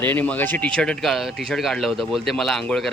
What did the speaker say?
आणि मगाशी T shirt काढलं होतं, बोलते मला आंघोळ.